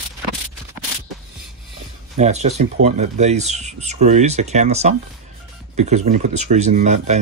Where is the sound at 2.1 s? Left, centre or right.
Centre.